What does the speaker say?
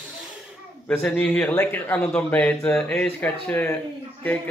We zijn nu hier lekker aan het ontbijten. Hey schatje, kijk.